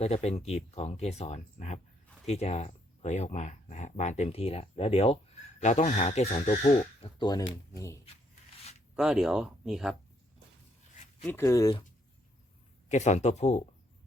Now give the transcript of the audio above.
ก็จะเป็นกลีบของเกสรนะครับ ที่จะเผยออกมานะฮะบานเต็มที่แล้ว แล้วเดี๋ยวเราต้องหาเกสรตัวผู้สักตัวหนึ่งนี่ ก็เดี๋ยวนี่ครับ นี่คือ เกสรตัวผู้